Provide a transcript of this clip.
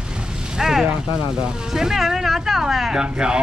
哎，他拿的。前面还没拿到哎。两条。